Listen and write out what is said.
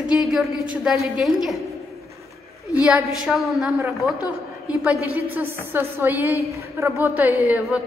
Сергею Георгиевичу дали деньги, и обещал он нам работу и поделиться со своей работой. Вот.